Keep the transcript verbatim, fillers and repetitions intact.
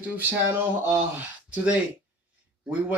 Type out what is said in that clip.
YouTube channel. Uh, today we went.